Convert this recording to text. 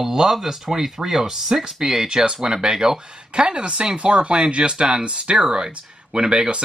Love this 2306 BHS Winnebago. Kind of the same floor plan, just on steroids. Winnebago.